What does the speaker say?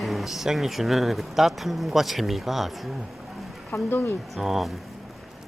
시장이 주는 그 따뜻함과 재미가 아주 감동이 있지. 어.